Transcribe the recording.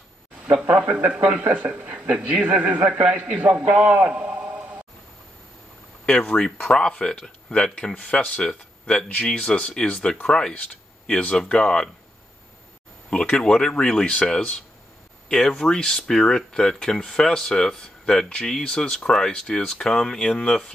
The prophet that confesseth that Jesus is the Christ is of God. Every prophet that confesseth that Jesus is the Christ is of God. Look at what it really says. Every spirit that confesseth that Jesus Christ is come in the